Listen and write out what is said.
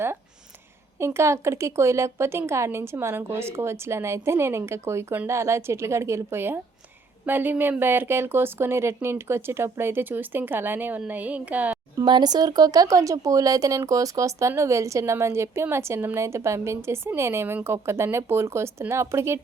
ఇంకా అక్కడికి కోయలేకపోతే ఇంకా ఆడి నుంచి మనం కోసుకోవచ్చులని అయితే నేను ఇంకా కోయకుండా అలా చెట్ల కాడికి వెళ్ళిపోయా. మళ్ళీ మేము బీరకాయలు కోసుకొని రిటర్న్ ఇంటికి వచ్చేటప్పుడు అయితే చూస్తే ఇంకా అలానే ఉన్నాయి. ఇంకా మనసు ఊరుకోక కొంచెం పూలు అయితే నేను కోసుకొస్తాను, నువ్వు వెళ్ళి చిన్నమ్మని చెప్పి మా చిన్నమ్మని అయితే పంపించేసి నేనేమో ఇంకొకదాన్నే పూలు కోస్తున్నా. అప్పటికి.